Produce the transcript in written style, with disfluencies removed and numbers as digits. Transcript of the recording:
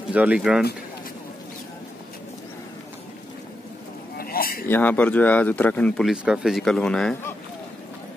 Jolly grant. यहाँ पर जो है आज उत्तराखंड पुलिस का फिजिकल होना है।